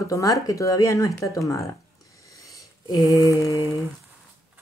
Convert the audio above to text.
Tomar que todavía no está tomada.